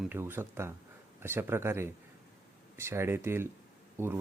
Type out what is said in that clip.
ठेवू शकता. अशा प्रकारे शाळेतील.